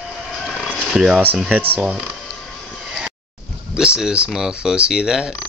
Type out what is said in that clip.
Pretty awesome head swap. This is Mofo See That.